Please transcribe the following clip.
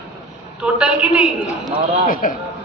Total किती?